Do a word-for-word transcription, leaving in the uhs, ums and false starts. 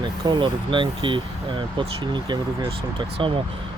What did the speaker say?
Kolor, wnęki pod silnikiem również są tak samo.